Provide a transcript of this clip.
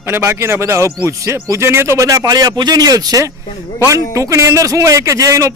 અને બાકીના બધા અપૂજ છે. પૂજનીય તો બધા પાળિયા પૂજનીય જ છે, પણ ટૂંકની અંદર શું હોય કે જે એનો